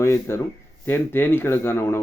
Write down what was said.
நோயை தரும். தேன் தேனீக்களுக்கான உணவு.